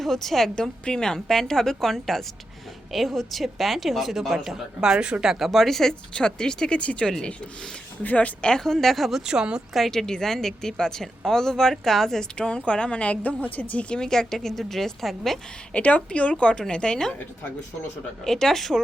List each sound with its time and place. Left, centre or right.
0.0 s a woman's voice: centre
4.9 s a woman's voice: centre
5.2 s speech: centre
5.5 s a woman's voice: centre; by 8.4 s left
8.4 s a woman's voice: centre
9.7 s a woman's voice: centre
12.4 s a woman's voice: left
13.9 s a woman's voice: centre
15.7 s a woman's voice: left
18.3 s a woman's voice: centre